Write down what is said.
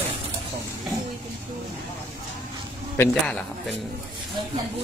เป็นญาติเหรอครับเป็น